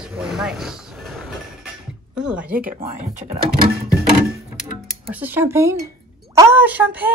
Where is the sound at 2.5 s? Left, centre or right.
Right.